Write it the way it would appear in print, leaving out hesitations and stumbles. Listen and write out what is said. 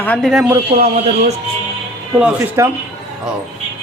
হান্ডি নাই, মোরগ পোলাও আমাদের রোস্ট পোলাও সিস্টেম। ও।